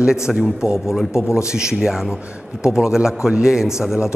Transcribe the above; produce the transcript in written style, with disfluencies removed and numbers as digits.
Bellezza di un popolo, il popolo siciliano, il popolo dell'accoglienza, della